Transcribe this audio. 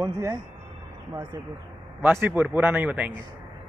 कौन सी है? वासेपुर। वासीपुर, पूरा नहीं बताएंगे।